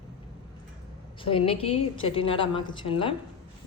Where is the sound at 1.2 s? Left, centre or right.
Centre.